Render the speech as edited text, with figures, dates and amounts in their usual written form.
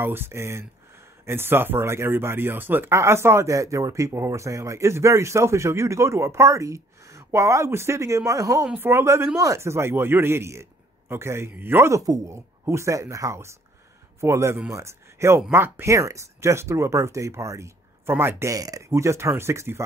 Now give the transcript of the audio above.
House and suffer like everybody else. Look, I saw that there were people who were saying, like, it's very selfish of you to go to a party while I was sitting in my home for 11 months. It's like, well, you're the idiot, okay? You're the fool who sat in the house for 11 months. Hell, my parents just threw a birthday party for my dad, who just turned 65.